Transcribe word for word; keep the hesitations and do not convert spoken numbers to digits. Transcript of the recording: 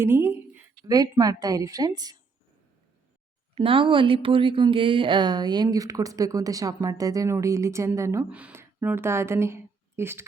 Wait ಮಾಡ್ತಾಯಿರಿ friends. ನಾವು ಅಲ್ಲಿ ಪೂರ್ವಿಕಂಗೆ ಏನು ಗಿಫ್ಟ್ ಕೊಡಿಸ್ಬೇಕು ಅಂತ ಶಾಪ್ ಮಾಡ್ತಾಯಿದ್ರೆ ನೋಡಿ, ಇಲ್ಲಿ ಚಂದನು ನೋಡ್ತಾ ಇದ್ದಾನೆ ಎಷ್ಟು.